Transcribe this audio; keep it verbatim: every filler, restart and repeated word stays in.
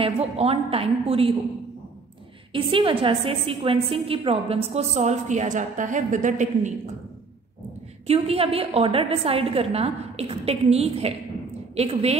है वो on time पूरी हो। इसी वजह से सीक्वेंसिंग की प्रॉब्लम्स को सॉल्व किया जाता है with a technique, क्योंकि अब ये ऑर्डर डिसाइड करना एक टेक्निक है, एक वे।